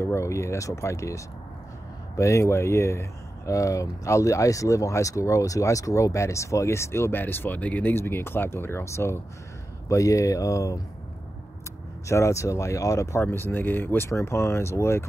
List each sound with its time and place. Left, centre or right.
0.0 s speech: left
7.9 s speech: left
12.1 s speech: left